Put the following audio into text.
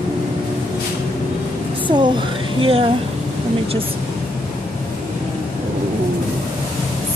So, yeah, let me just...